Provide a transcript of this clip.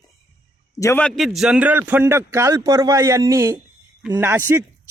जेव्हा की general fund काल परवा यांनी नाशिक.